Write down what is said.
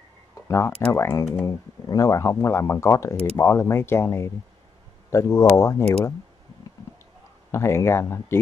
Đó, nếu bạn không có làm bằng code thì bỏ lên mấy trang này đi, tên Google á, nhiều lắm, nó hiện ra, chỉ.